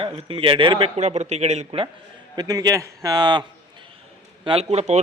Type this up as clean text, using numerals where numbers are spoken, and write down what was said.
With ನಿಮಗೆ ಎರಡು air bag ಕೂಡ ಬರುತ್ತೆ ಈ ಗಾಡಿಯಲ್ಲಿ ಕೂಡ. ವಿತ್ ನಿಮಗೆ ನಾಲ್ಕು ಕೂಡ ಪವರ್.